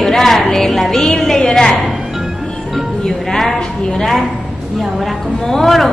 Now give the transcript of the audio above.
Orar, leer la Biblia y orar. Y orar, y orar. Y ahora, ¿cómo oro?